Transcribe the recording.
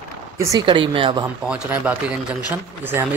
इसी कड़ी में अब हम पहुंच रहे हैं बांकेगंज जंक्शन। इसे हम